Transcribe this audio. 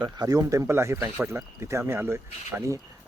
हरिओम temple आहे फ्रँकफर्टला, तिथे आम्ही आलो आहे आणि.